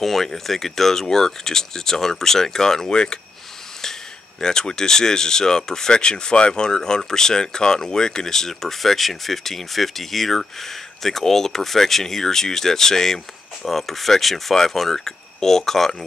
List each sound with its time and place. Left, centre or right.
0.0 s speech: centre
4.4 s speech: centre